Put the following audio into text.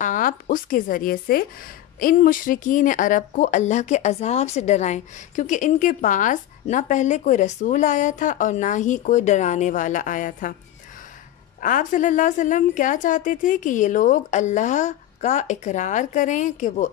आप उसके ज़रिए से इन मुशरिकीन अरब को अल्लाह के अज़ाब से डराएं, क्योंकि इनके पास ना पहले कोई रसूल आया था और ना ही कोई डराने वाला आया था। आप सल्लल्लाहु अलैहि वसल्लम क्या चाहते थे कि ये लोग अल्लाह का इकरार करें कि वो।